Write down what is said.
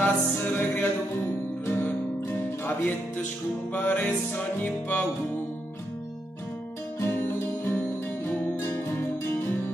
Essere creatura, a pietto scomparesse ogni paura.